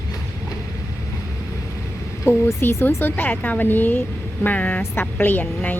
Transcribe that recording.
ปู 4008 ค่ะวันนี้มาสับเปลี่ยนใน